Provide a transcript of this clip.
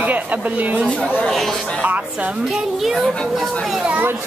Get a balloon. Awesome. Can you blow it up? What'd